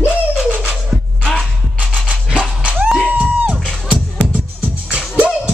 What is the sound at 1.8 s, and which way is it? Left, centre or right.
Dog, right.